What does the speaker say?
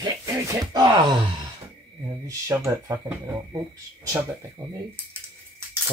Okay. Ah! Yeah, just shove that fucking, oops, shove that back on there.